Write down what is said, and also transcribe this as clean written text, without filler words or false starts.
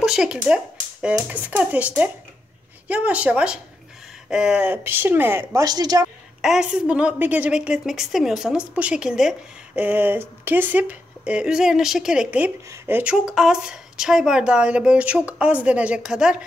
Bu şekilde kısık ateşte yavaş yavaş pişirmeye başlayacağım. Eğer siz bunu bir gece bekletmek istemiyorsanız bu şekilde kesip üzerine şeker ekleyip çok az çay bardağıyla böyle çok az denecek kadar.